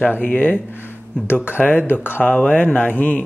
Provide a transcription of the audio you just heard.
चाहिए, दुखै दुखावै नहीं।